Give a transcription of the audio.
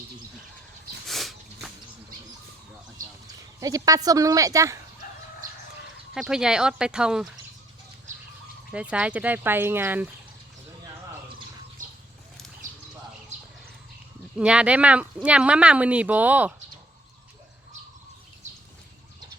ไอ้จิปัดส้มนึงแม่จ้ะ ให้พ่อใหญ่ออดไปทอง สายๆจะได้ไปงาน ญาได้มาย่ำมามามือนี่โบ